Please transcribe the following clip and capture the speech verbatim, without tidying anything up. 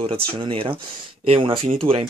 Colorazione nera e una finitura in.